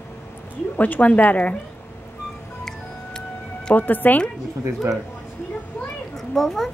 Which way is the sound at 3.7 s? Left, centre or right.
Left.